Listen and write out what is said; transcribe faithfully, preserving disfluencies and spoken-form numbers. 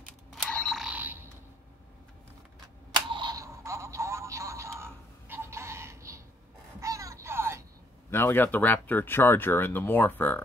Now we got the Raptor Charger and the Morpher.